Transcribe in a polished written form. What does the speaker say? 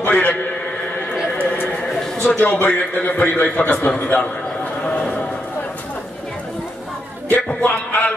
Bëri rek, ku sa coow bëri rek da nga bëri looy fakastal di daanu rek. Képp ku am alal.